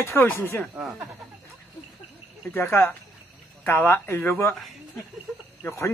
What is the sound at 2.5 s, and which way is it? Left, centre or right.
Speech, left.